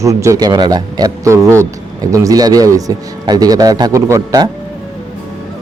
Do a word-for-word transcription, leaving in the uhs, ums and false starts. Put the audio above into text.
সূর্যের ক্যামেরাটা, এত রোদ একদম জিলা দিয়া রয়েছে। আর এদিকে তারা ঠাকুর ঘরটা।